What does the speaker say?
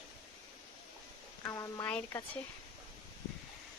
আমার মায়ের কাছে।